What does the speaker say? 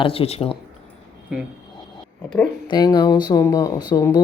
அரைச்சி வச்சுக்கணும். அப்புறம் தேங்காவும் சோம்பும்.